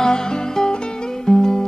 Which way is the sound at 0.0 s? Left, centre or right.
Left.